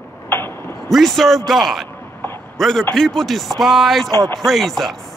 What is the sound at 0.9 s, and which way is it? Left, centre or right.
Speech, centre.